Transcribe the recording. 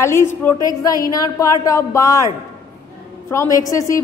Callus protects the inner part of bud from excessive.